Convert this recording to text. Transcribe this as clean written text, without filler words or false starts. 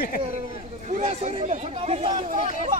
पूरा सरेन्डर।